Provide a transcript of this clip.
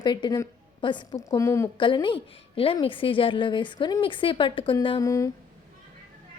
పెట్టిన పసుపు కొమ్ము ముక్కలని ఇలా మిక్సీ జార్లో వేసుకొని మిక్సీ పట్టుకుందాము.